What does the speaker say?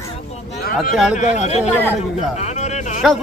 அட்டை அழுக்கா, அட்டை எழுத மாட்டேங்குங்க.